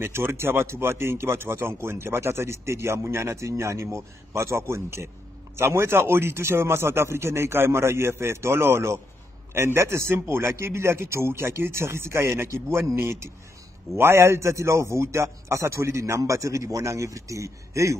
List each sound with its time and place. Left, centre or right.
0.0 s a man's voice: right